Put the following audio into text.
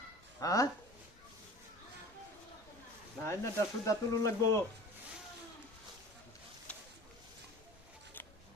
হ্যাঁ, না না, সুদ্ধা তুলুন লাগবো।